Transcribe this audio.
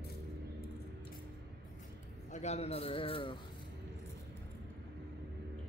I got another arrow.